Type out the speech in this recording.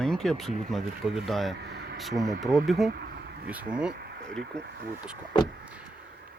Абсолютно відповідає своєму пробігу і своєму ріку випуску.